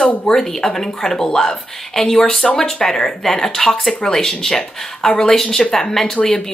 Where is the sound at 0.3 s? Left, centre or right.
Centre.